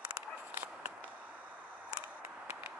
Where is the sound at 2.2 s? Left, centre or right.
Right.